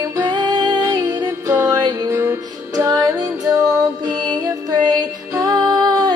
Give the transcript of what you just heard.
Waiting for you, darling, don't be afraid. I